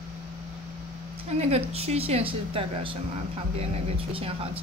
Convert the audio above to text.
那个曲线是代表什么？旁边那个曲线好几。